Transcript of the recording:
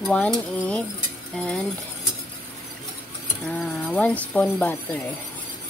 1 egg and 1 spoon butter.